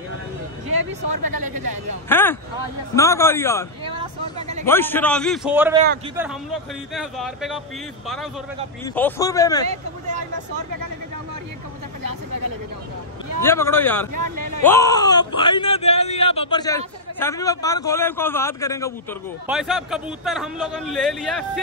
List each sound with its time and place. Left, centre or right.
2.0 s speech: centre
4.4 s a man's voice: right
4.6 s a man's voice: centre
8.8 s speech: centre
12.0 s a sound: right
13.4 s speech: centre
14.1 s a sound: right
14.6 s speech: centre
19.4 s a man's voice: centre